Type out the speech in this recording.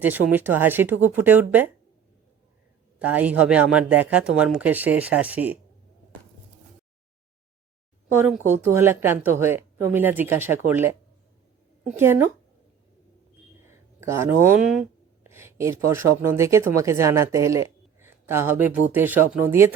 যে সুমিষ্ট হাসিটুকু ফুটে উঠবে, তাই হবে আমার দেখা তোমার মুখের শেষ হাসি। পরম কৌতূহলাক্রান্ত হয়ে প্রমীলা জিজ্ঞাসা করলে, কেন? কারণ এরপর স্বপ্ন দেখে তোমাকে জানাতে এলে তা হবে ভূতের স্বপ্ন দিয়ে।